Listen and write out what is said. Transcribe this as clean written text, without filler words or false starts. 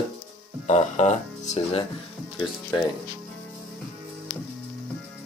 Aha, size göstereyim.